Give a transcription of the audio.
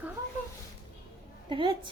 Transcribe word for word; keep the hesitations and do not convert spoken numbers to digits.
দেখা যাচ্ছে।